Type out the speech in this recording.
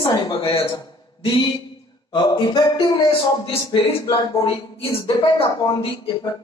आहे बघा याचा. The effectiveness of this ferrous black body is depend upon the.